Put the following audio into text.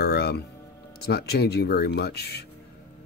It's not changing very much.